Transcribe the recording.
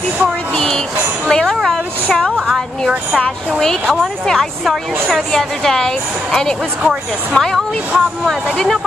Before the Lela Rose show on New York Fashion Week, I want to say I saw your show the other day and it was gorgeous. My only problem was I didn't know if